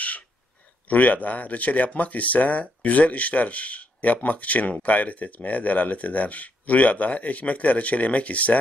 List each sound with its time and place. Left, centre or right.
0.8 s speech: left